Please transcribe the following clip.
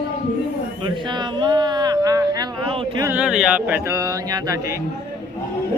Bersama AL Audio lur ya battle-nya tadi.